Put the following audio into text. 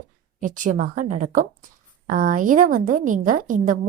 நிச்சயமாக நடக்கும். இதை வந்து நீங்கள் இந்த